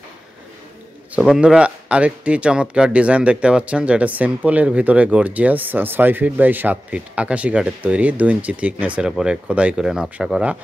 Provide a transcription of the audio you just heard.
So বন্ধুরা, আরেকটি চমৎকার ডিজাইন দেখতে পাচ্ছেন, যেটা সিম্পলের ভিতরে gorgeous, 6 feet by 7 fit, আকাশি কাঠের তৈরি, 2 ইঞ্চি থিকনেসের উপরে খোদাই করে নকশা করা।